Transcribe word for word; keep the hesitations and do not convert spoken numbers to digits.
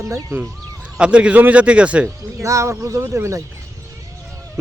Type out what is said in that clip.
নাই। হুম। আপনার কি জমি জাতি গেছে? না, আমার কোনো জমি টমি নাই।